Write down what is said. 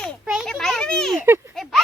Bhairavi.